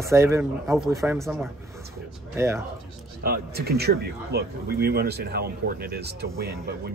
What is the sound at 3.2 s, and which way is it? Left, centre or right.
Speech, right.